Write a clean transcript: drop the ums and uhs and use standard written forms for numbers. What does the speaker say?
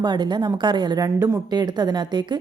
പാടില്ല. നമുക്കറിയാലോ, 2 മുട്ടയെടുത്ത് അതിനകത്തേക്ക്